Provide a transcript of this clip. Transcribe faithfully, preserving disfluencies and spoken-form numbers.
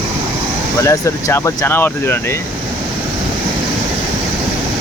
వలేస్తారు, చేపలు చాలా పడుతుంది చూడండి.